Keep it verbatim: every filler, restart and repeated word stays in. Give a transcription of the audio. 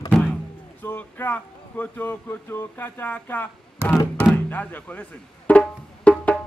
Bang. So kra, koto, koto, kata, ka, bang, bang. That's the listen.